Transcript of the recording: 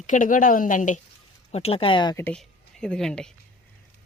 ఇక్కడ కూడా ఉందండి పొట్లకాయ ఒకటి, ఇదిగోండి.